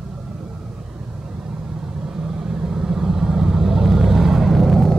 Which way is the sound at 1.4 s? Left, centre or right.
Centre.